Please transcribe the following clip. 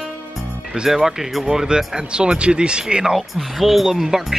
We zijn wakker geworden en het zonnetje die scheen al vol een bak.